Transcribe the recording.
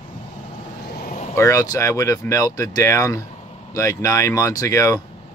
Or else I would have melted down like 9 months ago.